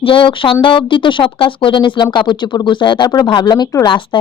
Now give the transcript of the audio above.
যাই হোক, সন্ধ্যা অবধি তো সব কাজ করে নিয়েছিলাম, কাপড় চোপড় গুছায়। তারপরে ভাবলাম একটু রাস্তায়।